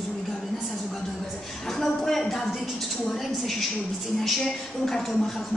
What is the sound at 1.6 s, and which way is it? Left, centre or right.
Speech, centre.